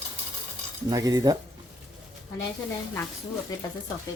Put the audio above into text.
નાખી દીધા. અને છે ને નાખશું આપણી પાસે સફેદ.